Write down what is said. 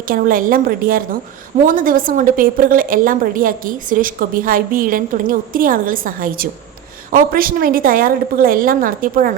ക്കാനുള്ള എല്ലാം റെഡിയായിരുന്നു. 3 ദിവസം കൊണ്ട് പേപ്പറുകൾ എല്ലാം റെഡിയാക്കി. സുരേഷ് ഗോപി, ഹൈബി ഈഡൻ തുടങ്ങിയ ഒത്തിരി ആളുകൾ സഹായിച്ചു. ഓപ്പറേഷന് വേണ്ടി തയ്യാറെടുപ്പുകളെല്ലാം നടത്തിയപ്പോഴാണ്.